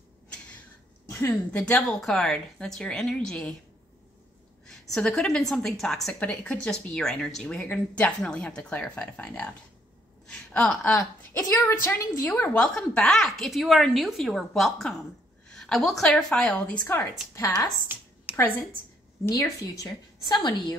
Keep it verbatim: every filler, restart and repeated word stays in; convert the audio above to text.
The Devil card. That's your energy. So there could have been something toxic, but it could just be your energy. We're gonna definitely have to clarify to find out. Uh, uh, if you're a returning viewer, welcome back. If you are a new viewer, welcome. I will clarify all these cards. Past, present, near future, someone to you,